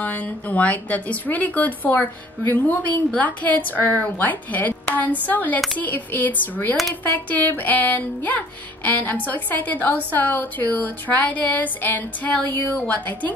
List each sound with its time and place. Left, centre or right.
0.0 s speech: centre